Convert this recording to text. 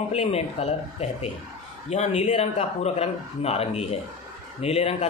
Complement colour कहते हैं। यहाँ नीले रंग का पूरक रंग नारंगी है। नीले रंग का।